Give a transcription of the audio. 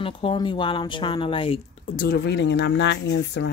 To call me while I'm trying to like do the reading and I'm not answering.